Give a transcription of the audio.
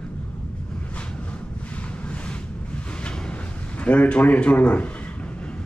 Hey, 28, 29.